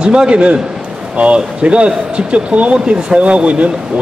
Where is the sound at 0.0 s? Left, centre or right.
Right.